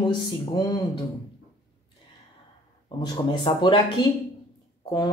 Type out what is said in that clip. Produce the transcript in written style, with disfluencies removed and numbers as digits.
Segundo. Vamos começar por aqui com